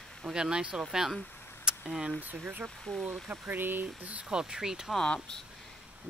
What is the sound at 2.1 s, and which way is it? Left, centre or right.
Speech, right.